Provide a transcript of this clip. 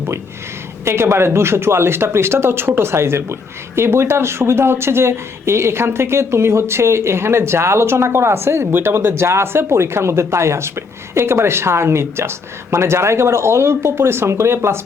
বই, একেবারে 244টা পৃষ্ঠা, তো ছোট সাইজের বই। এই বইটার সুবিধা হচ্ছে যে এখান থেকে তুমি হচ্ছে এখানে যা আলোচনা করা আছে বইটার মধ্যে যা আছে পরীক্ষার মধ্যে তাই আসবে, একেবারে সার নির্যাস। মানে যারা একেবারে অল্প পরিশ্রম করে প্লাস।